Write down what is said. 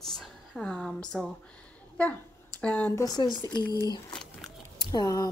So yeah, and this is the